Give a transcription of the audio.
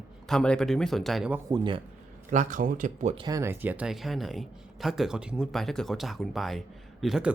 ทำอะไรไปโดยไม่สนใจเลยว่าคุณเนี่ย รักเขาเจ็บปวดแค่ไหนเสียใจแค่ไหน ถ้าเกิดเขาทิ้งคุณไป ถ้าเกิดเขาจากคุณไป หรือถ้าเกิด